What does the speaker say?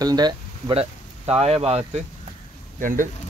ഇവിടെ താഴെ ഭാഗത്ത് രണ്ട്.